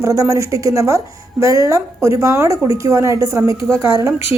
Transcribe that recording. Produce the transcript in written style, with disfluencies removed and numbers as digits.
വ്രതമനുഷ്ഠിക്കുന്നവർ വെള്ളം ഒരുപാട് കുടിക്കുവാനായിട്ട് ശ്രമിക്കുക. കാരണം